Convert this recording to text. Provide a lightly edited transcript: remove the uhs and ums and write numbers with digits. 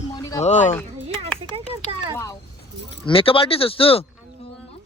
हो. असे काय करतात? मेकअप आर्टिस्ट असतो.